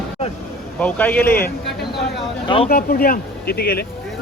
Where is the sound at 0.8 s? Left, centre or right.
Centre.